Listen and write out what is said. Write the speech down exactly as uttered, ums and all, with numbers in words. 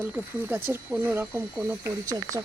ফুল গাছের কোনো রকম কোনো পরিচর্যা।